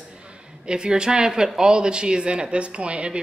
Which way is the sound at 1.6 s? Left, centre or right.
Right.